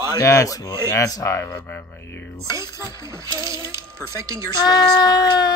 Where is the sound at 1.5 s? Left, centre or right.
Left.